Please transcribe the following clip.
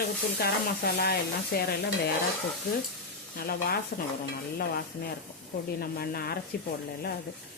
தூள், கரம் மசாலா எல்லாம் சேரையில் அந்த எறா தொக்கு நல்லா வாசனை வரும், நல்ல வாசனையாக இருக்கும். பொடி நம்ம என்ன அரைச்சி போடல அது.